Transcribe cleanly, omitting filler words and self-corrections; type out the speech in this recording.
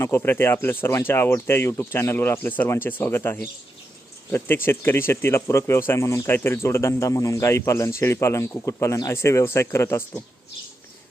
कोपऱ्यात या आपल्या सर्वांच्या आवडत्या यूट्यूब चॅनलवर आपले सर्वांचे स्वागत आहे. प्रत्येक शेतकरी शेतीला पूरक व्यवसाय म्हणून काहीतरी जोडधंदा म्हणून गाईपालन, शेळीपालन, कुक्कुटपालन असे व्यवसाय करत असतो.